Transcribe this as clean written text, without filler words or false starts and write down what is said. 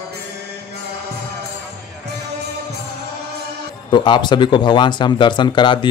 तो आप सभी को भगवान से हम दर्शन करा दिए।